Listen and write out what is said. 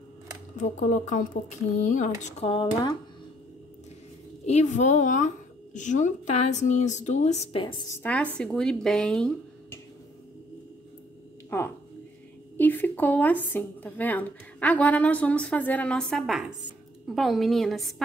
Vou colocar um pouquinho, ó, de cola. E vou, ó, juntar as minhas duas peças, tá? Segure bem. Ó. E ficou assim, tá vendo? Agora, nós vamos fazer a nossa base. Bom, meninas,